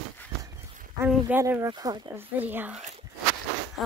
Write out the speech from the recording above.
I'm gonna record a video.